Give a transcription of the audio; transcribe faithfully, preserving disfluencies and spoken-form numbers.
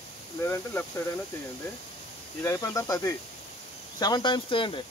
లేదంటే left side అయినా చేయండి. ఇది అయిపోయిన తర్వాత అది సెవెన్ టైమ్స్ చేయండి.